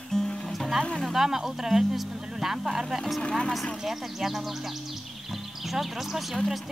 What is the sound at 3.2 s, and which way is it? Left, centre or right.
Speech, centre.